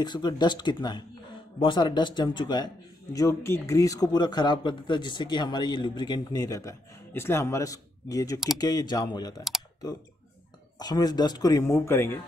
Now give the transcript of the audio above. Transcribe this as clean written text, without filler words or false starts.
देख सकते हो डस्ट कितना है, बहुत सारा डस्ट जम चुका है जो कि ग्रीस को पूरा ख़राब कर देता है, जिससे कि हमारा ये लुब्रिकेंट नहीं रहता है, इसलिए हमारा ये जो किक है ये जाम हो जाता है। तो हम इस डस्ट को रिमूव करेंगे।